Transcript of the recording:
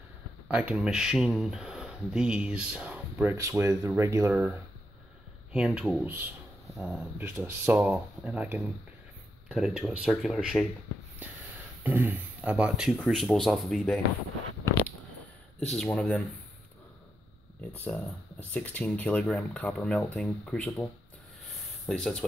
I can machine these bricks with regular hand tools, just a saw, and I can cut it to a circular shape. I bought two crucibles off of eBay. This is one of them. It's a 16 kilogram copper melting crucible. At least that's what